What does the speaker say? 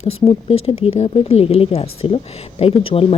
তো স্মুথ পেস্টটা দিয়ে দেওয়ার পরে একটু লেগে লেগে আসছিলো, তাই একটু জল।